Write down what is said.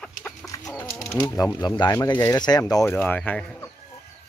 Ừ, lụm đại mấy cái dây đó xé làm đôi được rồi hai.